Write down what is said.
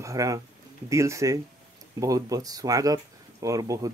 भरा दिल से बहुत बहुत स्वागत और बहुत।